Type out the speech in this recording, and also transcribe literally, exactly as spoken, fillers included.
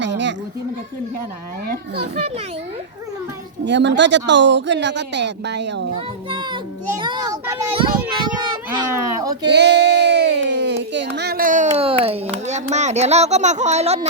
ไหนเนี่ย ดูที่มันจะขึ้นแค่ไหน แค่ไหน เดี๋ยวมันก็จะโตขึ้นแล้วก็แตกใบออก อ่าโอเค เย้ เก่งมากเลย เยี่ยมมาก เดี๋ยวเราก็มาคอยรด